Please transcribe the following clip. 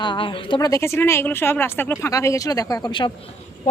তোমরা দেখেছিলে না এগুলো সব রাস্তাগুলো ফাঁকা হয়ে গেছিলো, দেখো এখন সব।